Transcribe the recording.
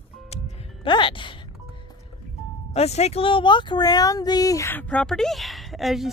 But let's take a little walk around the property. As you